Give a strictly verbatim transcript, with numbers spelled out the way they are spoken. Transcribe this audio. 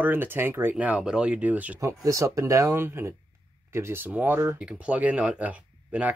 In the tank right now, but all you do is just pump this up and down and it gives you some water. You can plug in a, a, an